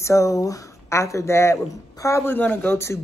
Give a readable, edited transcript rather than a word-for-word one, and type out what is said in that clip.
So after that, we're probably gonna go to